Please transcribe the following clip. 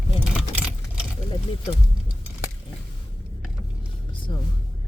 Ayan. Tulad nito. Ayan. So,